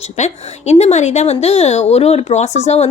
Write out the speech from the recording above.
வச்சுப்பேன். இந்த மாதிரி தான் வந்து ஒரு ஒரு ப்ராசஸாக வந்து.